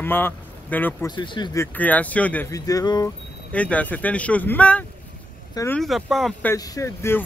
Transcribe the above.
Dans le processus de création des vidéos et dans certaines choses, mais ça ne nous a pas empêché de